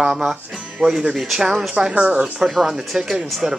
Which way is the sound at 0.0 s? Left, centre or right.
Centre.